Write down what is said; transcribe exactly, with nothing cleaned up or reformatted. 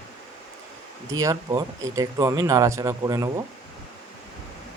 দেওয়ার পর এটা একটু আমি নাড়াচাড়া করে নেব।